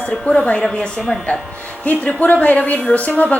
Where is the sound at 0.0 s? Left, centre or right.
Left.